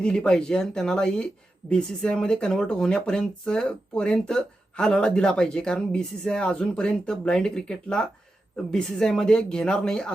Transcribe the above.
दिली पाहिजे आणि त्यांनाही BCCIमध्ये कन्वर्ट होण्यापर्यंत हा लढा दिला पाहिजे, कारण BCCI अजूनपर्यंत ब्लाइंड क्रिकेटला BCCIमध्ये घेणार नाही.